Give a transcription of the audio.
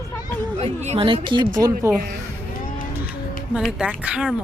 মানে কি বলবো, মানে দেখার।